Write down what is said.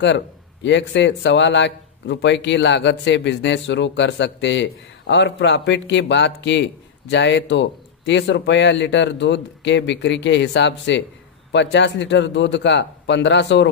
कर 1 से 1.25 लाख रुपए की लागत से बिजनेस शुरू कर सकते हैं। और प्रॉफिट की बात की जाए तो 30 रुपया लीटर दूध के बिक्री के हिसाब से 50 लीटर दूध का 1500।